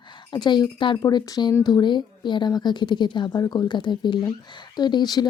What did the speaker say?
আর যাই হোক, তারপরে ট্রেন ধরে পেয়ারা মাখা খেতে খেতে আবার কলকাতায় ফিরলাম। তো এটাই ছিল।